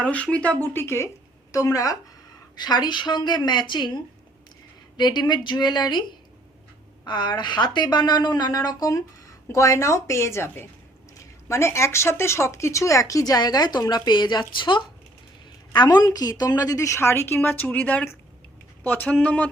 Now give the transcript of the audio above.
পারস্মিতা বুটিকে তোমরা শাড়ির সঙ্গে matching readymade jewellery আর হাতে বানানো নানা রকম গয়নাও পেয়ে যাবে। মানে একসাথে সব কিছু একই জায়গায় তোমরা পেয়ে যাচ্ছ। এমনকি তোমরা যদি শাড়ি কিংবা চুড়িদার পছন্দ মতো।